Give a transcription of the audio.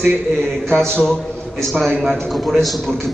Este caso es paradigmático por eso, porque